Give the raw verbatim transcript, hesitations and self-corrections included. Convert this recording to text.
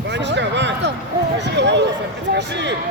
Ванечка, Вань, скажи голосом, підскажи.